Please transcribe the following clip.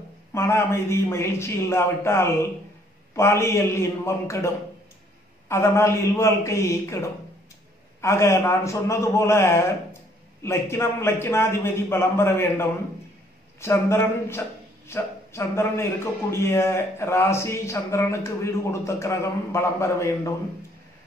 மன அமைதி மகிழ்ச்சி இல்லாவிட்டால் பாலியல் இன்பம் கெடும், அதனால் இல்வாழ்க்கை கெடும். ஆக நான் சொன்னது போல லக்கினம் லக்கினாதிபதி பலம் பெற வேண்டும். சந்திரன் இருக்கக்கூடிய ராசி, சந்திரனுக்கு வீடு கொடுத்த கிரகம் பலம் பெற வேண்டும்.